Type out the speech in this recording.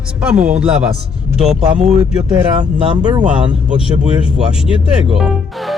Z Pamułą dla Was. Do Pamuły Piotera number one potrzebujesz właśnie tego.